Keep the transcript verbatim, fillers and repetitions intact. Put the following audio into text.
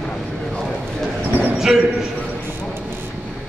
Juge.